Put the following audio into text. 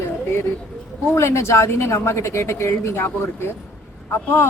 பேரு, பூவில் என்ன ஜாதின்னு எங்கள் அம்மா கிட்ட கேட்ட கேள்வி ஞாபகம் இருக்கு. அப்போ